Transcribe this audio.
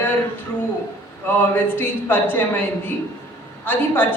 Through Vestige పరిచయం అయింది. అది పరిచయం.